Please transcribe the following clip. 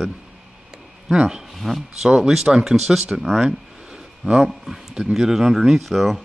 Yeah, so at least I'm consistent, right? Well, didn't get it underneath though.